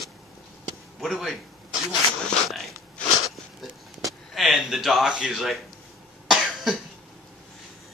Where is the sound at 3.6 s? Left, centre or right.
Centre.